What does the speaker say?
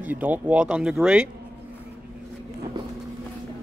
You don't walk on the gray.